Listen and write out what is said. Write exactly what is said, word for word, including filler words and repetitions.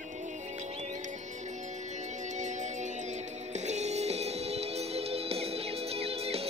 (no speech)